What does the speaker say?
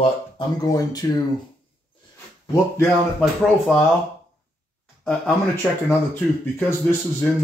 But I'm going to look down at my profile. I'm going to check another tooth because this is in